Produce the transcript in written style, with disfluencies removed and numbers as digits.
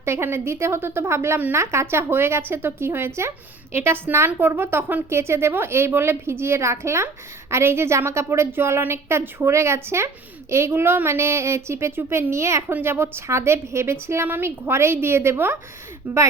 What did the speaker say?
এখানে দিতে হতো, তো ভাবলাম না কাঁচা হয়ে গেছে তো কি হয়েছে, এটা স্নান করব তখন কেচে দেব এই বলে ভিজিয়ে রাখলাম। আর এই যে জামা কাপড়ের জল অনেকটা ঝরে গেছে, এইগুলো মানে চিপে চুপে নিয়ে এখন যাব ছাদে। ভেবেছিলাম আমি ঘরেই দিয়ে দেব, বাট।